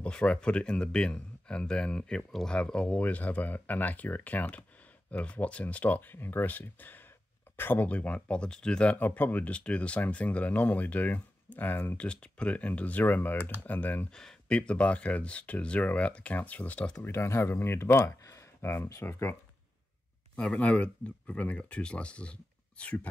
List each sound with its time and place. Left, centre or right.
0.0 s speech: centre
8.9 s speech: left
14.1 s speech: centre
17.0 s speech: left
18.6 s speech: left
20.3 s speech: centre